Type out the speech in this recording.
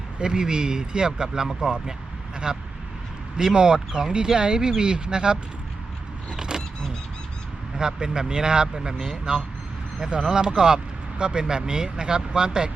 FPV เทียบกับลำประกอบเนี่ยนะครับ รีโมทของ DJI FPV นะครับ นี่ นะครับเป็นแบบนี้นะครับเป็นแบบนี้เนาะ ในส่วนของลำประกอบก็เป็นแบบนี้นะครับ ความแตก